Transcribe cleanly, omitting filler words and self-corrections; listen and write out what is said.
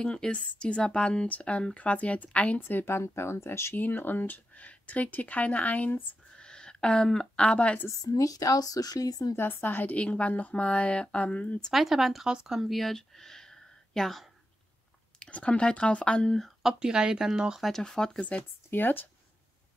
Ist dieser Band quasi als Einzelband bei uns erschienen und trägt hier keine Eins. Aber es ist nicht auszuschließen, dass da halt irgendwann nochmal ein zweiter Band rauskommen wird. Ja, es kommt halt drauf an, ob die Reihe dann noch weiter fortgesetzt wird.